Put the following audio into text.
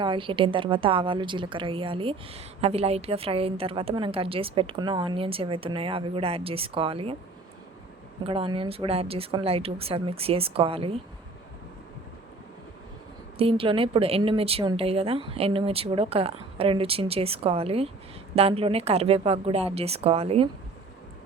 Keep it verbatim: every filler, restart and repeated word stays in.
Oil heat అయిన తర్వాత ఆవాలు, జీలకర్ర వేయాలి. అవి లైట్గా ఫ్రై అయిన తర్వాత మనం కట్ చేసి పెట్టుకున్న ఆనియన్స్ ఏవైతే ఉన్నాయో అవి కూడా యాడ్ చేసుకోవాలి. ఇక్కడ ఆనియన్స్ కూడా యాడ్ చేసుకొని లైట్గా ఒకసారి మిక్స్ చేసుకోవాలి. దీంట్లోనే ఇప్పుడు ఎండుమిర్చి ఉంటాయి కదా, ఎండుమిర్చి కూడా ఒక రెండు చించేసుకోవాలి. దాంట్లోనే కరివేపాకు కూడా యాడ్ చేసుకోవాలి.